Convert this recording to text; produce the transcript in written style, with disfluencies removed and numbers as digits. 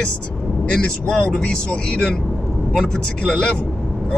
In this world of Esau Edom on a particular level.